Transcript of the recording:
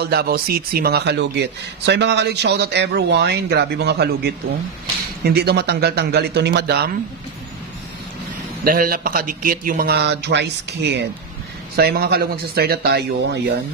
Davao City, mga kalugit. So ay mga kalugit, shout out everyone. Grabe mga kalugit, oh. Hindi daw matanggal-tanggal ito ni Madam. Dahil napakadikit yung mga dry skin. So ay mga kalugit, magsa-start na tayo. Ayan.